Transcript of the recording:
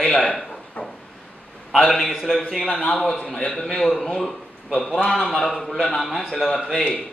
கைலாயம். அதில் நீங்கள் சில விஷயங்களை ஞாபகம் வச்சுக்கணும். எப்பவுமே ஒரு நூல் இப்போ புராண மரபுக்குள்ளே நாம் சிலவற்றை